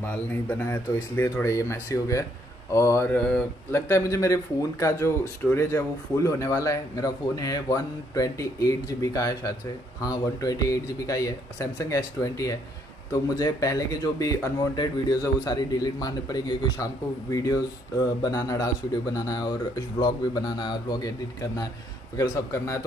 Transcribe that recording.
बाल नहीं बनाया तो इसलिए थोड़े ये मैसी हो गया। और लगता है मुझे मेरे फ़ोन का जो स्टोरेज है वो फुल होने वाला है। मेरा फ़ोन है 128 GB का है शायद से, हाँ 128 GB का ही है, सैमसंग S20 है। तो मुझे पहले के जो भी अनवांटेड वीडियोज़ है वो सारी डिलीट मारने पड़ेंगे, क्योंकि शाम को वीडियोज़ बनाना, डांस वीडियो बनाना है और व्लॉग भी बनाना है और व्लॉग एडिट करना है वगैरह सब करना है। तो।